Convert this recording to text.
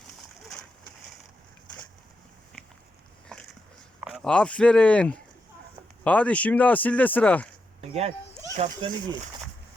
Aferin. Hadi şimdi Asil'de sıra. Gel şapkanı giy.